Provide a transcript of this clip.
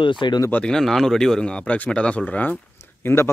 Side வந்து பார்த்தீங்கன்னா 400 அடி வருங்க, அப்ராக்சிமேட்டாக தான் சொல்கிறேன். இந்த